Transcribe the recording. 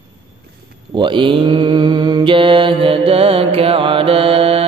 وإن جاهداك على.